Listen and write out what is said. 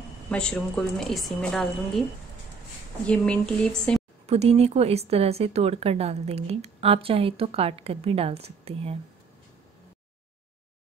Mushroom को भी मैं इसी में डाल दूंगी। ये मिंट लीव्स हैं। पुदीने को इस तरह से तोड़कर डाल देंगे, आप चाहे तो काट कर भी डाल सकते हैं।